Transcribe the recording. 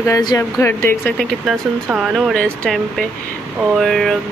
Guys जी आप घर देख सकते हैं कितना सुनसान हो रहा है इस टाइम पे। और।